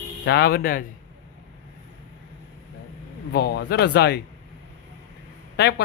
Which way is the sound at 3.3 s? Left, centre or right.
Left.